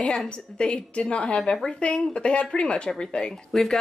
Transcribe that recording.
And they did not have everything, but they had pretty much everything. We've got